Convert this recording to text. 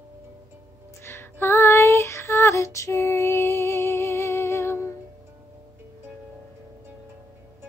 I had a dream.